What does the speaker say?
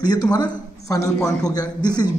ये तुम्हारा final point हो गया। This is.